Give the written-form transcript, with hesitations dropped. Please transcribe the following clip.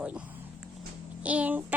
In.